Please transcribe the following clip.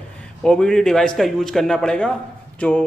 OBD device का use करना पड़ेगा, जो।